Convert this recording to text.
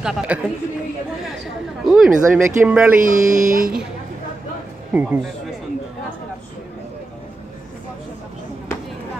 Wi, mezanmi, men Kimberly.